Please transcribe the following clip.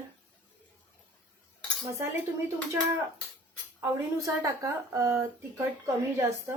मसाले तुम्ही तुमच्या आवडीनुसार टाका, तिखट कमी जास्त.